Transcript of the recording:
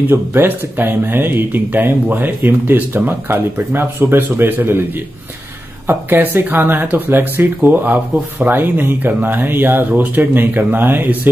जो best time है eating time वो है एम्प्टी स्टमक, खाली पेट में आप सुबह सुबह इसे ले लीजिए। अब कैसे खाना है, तो फ्लैक्ससीड को आपको फ्राई नहीं करना है या रोस्टेड नहीं करना है, इसे।